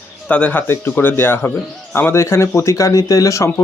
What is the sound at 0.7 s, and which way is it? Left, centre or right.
Speech, left.